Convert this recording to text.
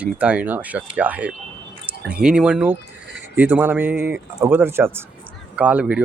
जिंकता येणं अशक्य आहे. आणि ही निवडणूक ही तुम्हाला मी अगोदरच्याच काल व्हिडिओ.